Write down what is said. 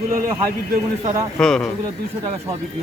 এগুলো হলো হাইব্রিড বেগুনের চারা, এগুলো 200 টাকা সব বিক্রি।